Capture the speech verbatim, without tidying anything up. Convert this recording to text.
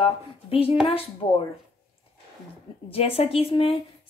Business board, जैसा कि इसमें।